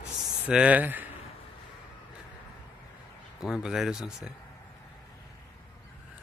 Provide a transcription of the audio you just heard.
Sé, komai bojai dusong sé.